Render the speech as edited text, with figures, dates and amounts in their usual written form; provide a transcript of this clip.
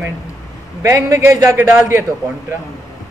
Bank में cash जाके डाल दिया तो कॉन्ट्रा।